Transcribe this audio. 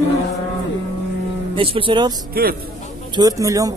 Nechi pul so'rayapsiz? 4. 4 million.